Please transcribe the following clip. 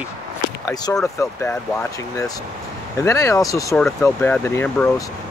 I sort of felt bad watching this. And then I also sort of felt bad that Ambrose